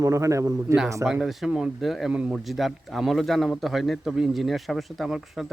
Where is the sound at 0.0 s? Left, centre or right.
Right.